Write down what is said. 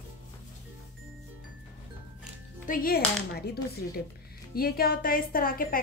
तो ये है हमारी दूसरी टिप। ये क्या होता है, इस तरह के